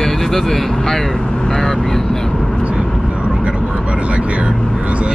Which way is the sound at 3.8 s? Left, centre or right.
Right.